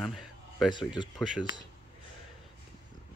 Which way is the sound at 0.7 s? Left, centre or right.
Centre.